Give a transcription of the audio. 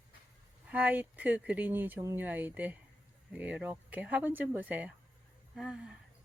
화이트 그리니 종류 아이들 이렇게 화분 좀 보세요. 아.